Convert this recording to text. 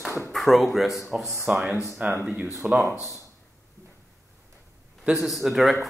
The progress of science and the useful arts. This is a direct